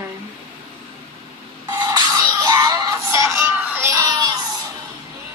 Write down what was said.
She got a.